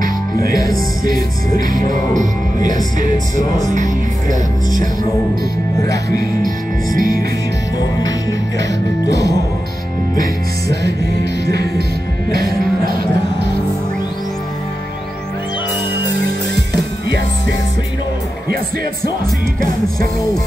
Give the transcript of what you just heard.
Jezdit s hlínou, jezdit s vozíkem, s černou rakví, s bílým pomníkem, toho bych se nikdy nenadal. Jezdit s hlínou, jezdit s vozíkem, s černou.